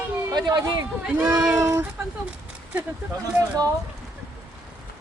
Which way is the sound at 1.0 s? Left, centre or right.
Centre.